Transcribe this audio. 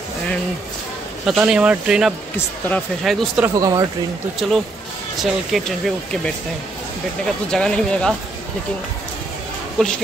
And पता नहीं हमारा ट्रेन अब किस तरफ है, शायद उस तरफ होगा हमारा ट्रेन। तो चलो चल के ट्रेन पे उठ के बैठते हैं। बैठने का तो जगह नहीं मिलेगा, लेकिन कोशिश।